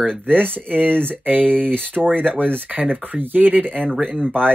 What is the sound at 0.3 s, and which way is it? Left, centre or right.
Speech, right.